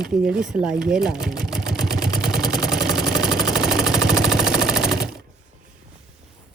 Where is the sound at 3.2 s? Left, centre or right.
Centre.